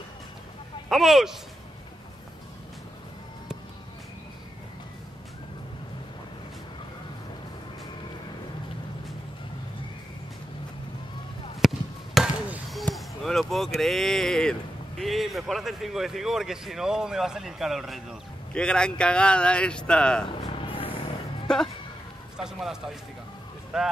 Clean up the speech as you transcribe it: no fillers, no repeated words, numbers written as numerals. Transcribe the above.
¡Vamos! No me lo puedo creer. Sí, mejor hacer 5 de 5 porque si no me va a salir caro el reto. ¡Qué gran cagada esta! Esta suma la estadística. Está.